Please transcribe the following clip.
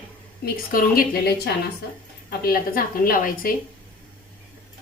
Mix करून घेतलेलं आहे छान असं. आपल्याला आता झाकण लावायचं आहे.